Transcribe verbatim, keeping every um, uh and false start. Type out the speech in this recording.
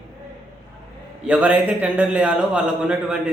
ఎవరైతే టెండర్లు వేయాలో వాళ్ళకు ఉన్నటువంటి.